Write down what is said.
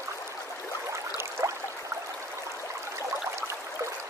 (no speech)